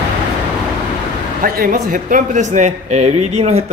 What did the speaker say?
はい、まずヘッドランプですね。LED のヘッド